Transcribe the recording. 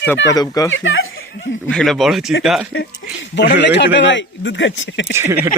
থপকা থপকা একটা বড় চিতা। বড় ছোট ভাই দুধ খাচ্ছে।